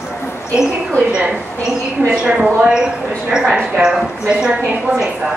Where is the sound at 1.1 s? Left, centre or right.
Centre.